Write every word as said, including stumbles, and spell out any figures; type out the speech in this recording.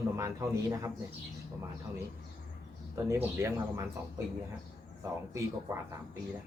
ประมาณเท่านี้นะครับเนี่ยประมาณเท่านี้ ตอนนี้ผมเลี้ยงมาประมาณสองปีนะฮะสองปีกว่าๆสามปีแล้ว